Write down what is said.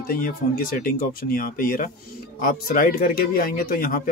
ये फ़ोन की सेटिंग का ऑप्शन यहाँ पे ये रहा। आप स्लाइड करके भी आएंगे तो यहाँ पे।